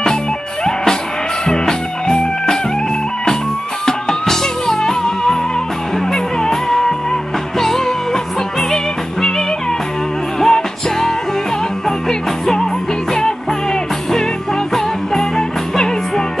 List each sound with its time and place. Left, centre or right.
1.5 s music: centre
3.8 s music: centre
10.4 s music: centre
14.7 s music: centre